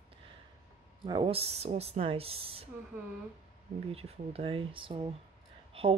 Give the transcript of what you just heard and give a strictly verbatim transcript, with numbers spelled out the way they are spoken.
But it was, was nice. Mm-hmm. Beautiful day. So.